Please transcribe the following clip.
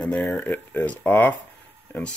And there it is off. And